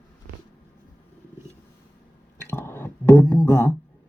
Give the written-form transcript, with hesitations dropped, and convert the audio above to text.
몸과.